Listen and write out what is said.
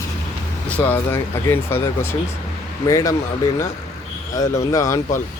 So அதான் again further questions. Madam அப்படின்னா அதில் வந்து ஆண்பால்.